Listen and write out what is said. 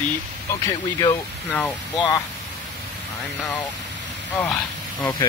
Okay, we go now. Blah. I'm now. Oh, okay.